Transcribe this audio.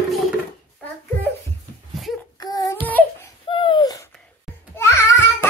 Bakın.